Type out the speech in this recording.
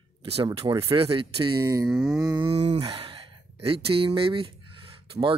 December 25th, 1818 maybe, to mark.